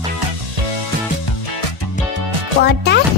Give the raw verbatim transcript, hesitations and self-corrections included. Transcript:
Water.